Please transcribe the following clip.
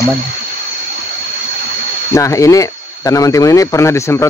Nah, ini tanaman timun ini pernah disemprot.